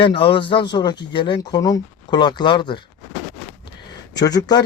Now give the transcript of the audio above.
Ağızdan sonraki gelen konum kulaklardır. Çocuklar.